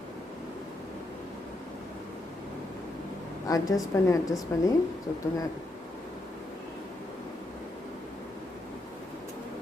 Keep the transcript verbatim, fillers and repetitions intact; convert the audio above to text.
Adjust பண்ணி adjust பண்ணி சுற்றுங்க.